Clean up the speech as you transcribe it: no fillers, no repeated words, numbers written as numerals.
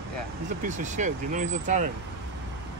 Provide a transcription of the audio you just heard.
Yeah. He's a piece of shit, you know, he's a tyrant.